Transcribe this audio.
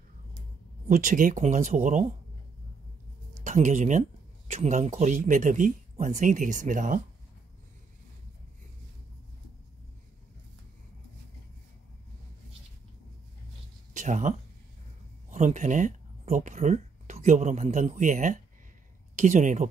우측의 공간 속으로 당겨주면 중간 고리 매듭이 완성이 되겠습니다. 자, 오른편에 로프를 두 겹으로 만든 후에 기존의